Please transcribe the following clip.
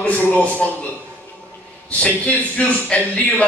Şurada Osmanlı. 850 yıla.